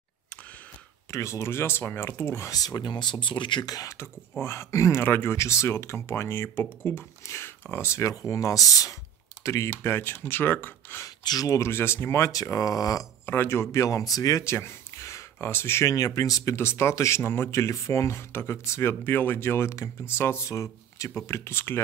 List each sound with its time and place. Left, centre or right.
1.1 s speech: left
2.5 s speech: left
4.4 s speech: left
5.0 s speech: left
5.4 s speech: left
9.7 s speech: left
11.2 s speech: left
11.7 s speech: left
12.2 s speech: left
13.2 s speech: left
14.4 s speech: left
15.9 s speech: left
16.5 s speech: left
21.3 s speech: left